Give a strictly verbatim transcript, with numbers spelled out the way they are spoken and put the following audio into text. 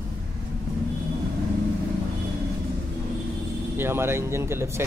ये हमारा इंजन के लेफ्ट साइड।